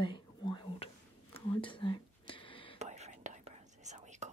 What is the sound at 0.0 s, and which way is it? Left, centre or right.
Whispering, centre.